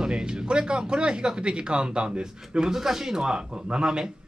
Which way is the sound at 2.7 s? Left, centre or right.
Centre.